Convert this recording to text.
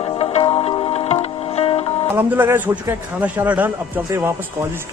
अल्हम्दुलिल्लाह गाइस हो चुका है खाना शाना डन। अब चलते हैं वापस कॉलेज।